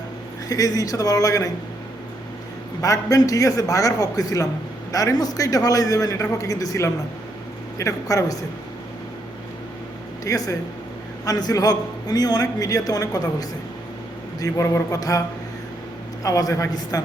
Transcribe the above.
এই জিনিসটা তো ভালো লাগে নাই। ভাগবেন ঠিক আছে, ভাগার পক্ষে ছিলাম, দাড়ি মুস্কাইটা ফালাই দেবেন এটার পক্ষে কিন্তু ছিলাম না, এটা খুব খারাপ হয়েছে। ঠিক আছে, আনিসুল হক উনি অনেক মিডিয়াতে অনেক কথা বলছে, যে বড় বড় কথা, আওয়াজে পাকিস্তান।